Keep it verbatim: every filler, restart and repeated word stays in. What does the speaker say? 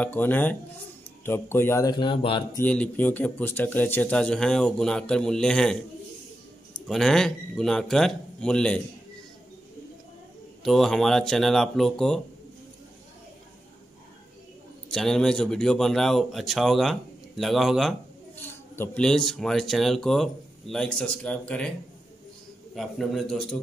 कौन है? तो आपको याद रखना है, भारतीय लिपियों के पुस्तक रचयिता जो हैं वो गुणाकर मूल्य हैं। कौन है? गुणाकर मूल्य। तो हमारा चैनल आप लोग को, चैनल में जो वीडियो बन रहा है वो अच्छा होगा, लगा होगा तो प्लीज़ हमारे चैनल को लाइक सब्सक्राइब करें और अपने अपने दोस्तों।